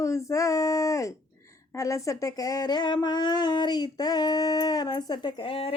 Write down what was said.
आला सटकऱ्या मारीत, आला सटकऱ्या.